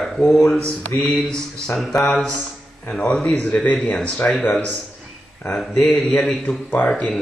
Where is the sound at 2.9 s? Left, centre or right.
Centre; by 4.4 s left.